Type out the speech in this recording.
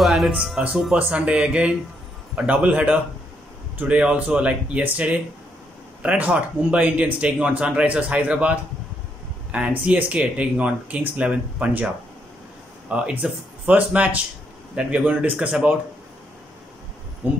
And it's a Super Sunday again, a double header today also like yesterday. Red hot Mumbai Indians taking on Sunrisers Hyderabad and CSK taking on Kings 11 Punjab. It's the first match that we are going to discuss about. Mumbai.